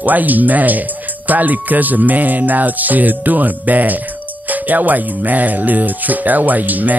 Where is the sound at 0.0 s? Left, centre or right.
Right.